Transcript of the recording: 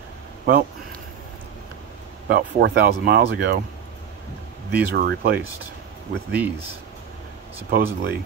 Well, about 4,000 miles ago, these were replaced with these, supposedly.